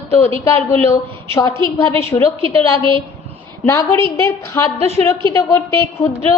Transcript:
অধিকারগুলো সঠিকভাবে সুরক্ষিত রাখে। নাগরিকদের খাদ্য সুরক্ষিত করতে ক্ষুদ্র।